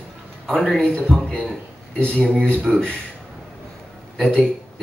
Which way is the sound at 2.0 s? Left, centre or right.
Left.